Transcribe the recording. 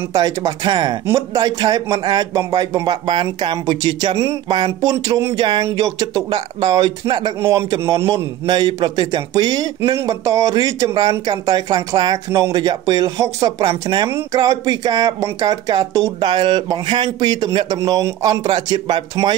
តែច្បាស់ថា មិត្តដៃថែបមិនអាចបំបែកបំបាក់បានកម្ពុជាចិនបានពួនជ្រុំយ៉ាងយកចិត្តទុកដាក់ដោយថ្នាក់ដឹកនាំជំនាន់មុននៃប្រទេសទាំងពីរ នឹងបន្តរីកចម្រើនកាន់តែខ្លាំងក្លាក្នុងរយៈពេល65ឆ្នាំក្រោយពីការបង្កើតការទូតដែលបង្ហាញពីទំនាក់ទំនងអន្តរជាតិបែបថ្មី។